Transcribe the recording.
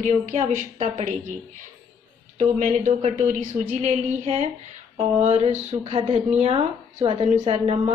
की आवश्यकता पड़ेगी। तो मैंने 2 कटोरी सूजी ले ली है और सूखा धनिया, स्वाद अनुसार नमक।